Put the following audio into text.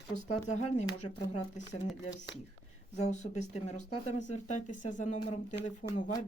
Розклад загальний, може програтися не для всіх. За особистими розкладами звертайтеся за номером телефону. Viber.